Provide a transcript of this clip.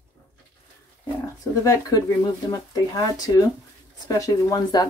Yeah, so the vet could remove them if they had to, especially the ones that